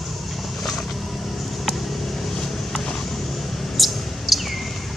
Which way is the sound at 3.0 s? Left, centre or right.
Centre.